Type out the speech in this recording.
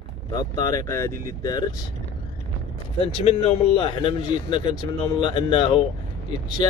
بهذه الطريقة هذه اللي دارت. فنتمناو من الله، حنا من جهتنا كنتمناو من الله انه.